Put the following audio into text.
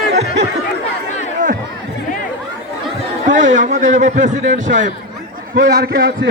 কই আমাদের এবার প্রেসিডেন্ট সাহেব কই, আর কে আছে?